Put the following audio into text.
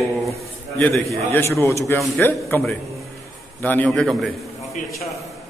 ये देखिए, ये शुरू हो चुके हैं उनके कमरे, रानियों के कमरे। काफी अच्छा।